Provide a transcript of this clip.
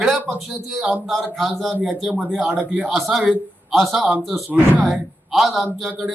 सगळ्या पक्षाचे आमदार, खासदार याच्यामध्ये अडकले असावेत असा आमचा संशय आहे. आज आमच्याकडे.